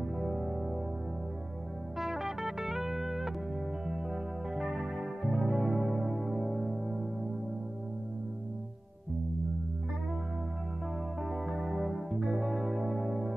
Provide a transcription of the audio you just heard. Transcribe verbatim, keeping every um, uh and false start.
(no speech)